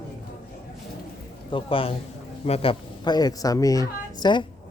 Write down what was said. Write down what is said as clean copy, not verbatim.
ตัวกวางมากับพระเอกสามีเซ